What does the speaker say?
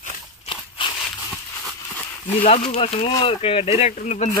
మీ లాగు కోసము డైరెక్టర్.